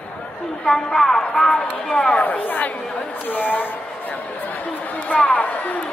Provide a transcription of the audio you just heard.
第三道806林云贤，第四道7。